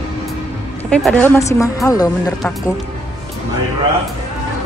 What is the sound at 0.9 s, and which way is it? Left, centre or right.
A woman's voice, centre.